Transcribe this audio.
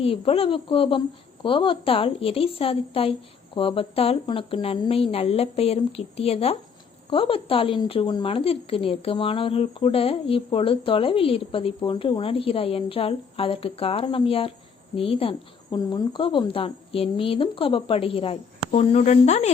இவ்வளவு கோபம்? கோபத்தால் எதை சாதித்தாய்? கோபத்தால் உனக்கு நன்மை நல்ல பெயரும் கிட்டியதா? கோபத்தால் இன்று உன் மனதிற்கு நெருக்கமானவர்கள் கூட இப்பொழுது தொலைவில் இருப்பதை போன்று உணர்கிறாய் என்றால் அதற்கு காரணம் யார்? நீதான். உன் முன்கோபம்தான். என் மீதும் கோபப்படுகிறாய். உன்னுடன் தான்.